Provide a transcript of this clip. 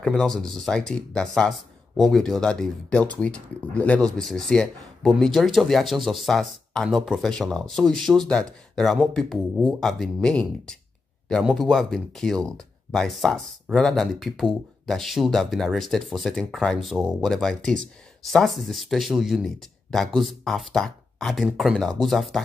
Criminals in the society that SARS, one way or the other, they've dealt with. Let us be sincere. But majority of the actions of SARS are not professional. So it shows that there are more people who have been maimed. There are more people who have been killed by SARS rather than the people that should have been arrested for certain crimes or whatever it is. SARS is a special unit that goes after hardened criminal, goes after